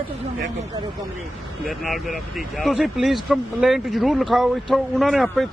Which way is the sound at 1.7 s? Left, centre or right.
Centre.